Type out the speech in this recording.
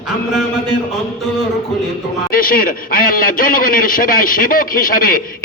আমরা আমাদের অন্তর খুলে তোমার দেশের আয় আল্লাহ জনগণের সেবায় সেবক হিসাবে।